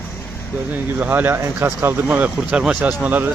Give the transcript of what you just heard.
Gördüğünüz gibi hala enkaz kaldırma ve kurtarma çalışmaları.